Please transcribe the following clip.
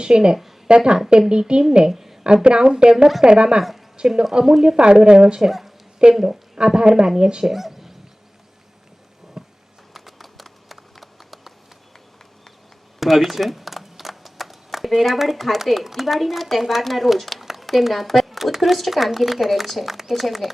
શ્રીને તથા તેમની ટીમને આ ગ્રાઉન્ડ ડેવલપ કરવામાં જેમનો અમૂલ્ય ફાળો રહ્યો છે તેમનો આભાર માનીએ છીએ. આવી છે. વેરાવળ ખાતે દિવાળીના તહેવારના રોજ તેમના ઉત્કૃષ્ટ કામગીરી કરેલ છે કે જેમને.